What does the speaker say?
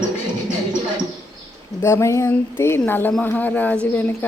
దమయంతి నలమహారాజు వెనుక.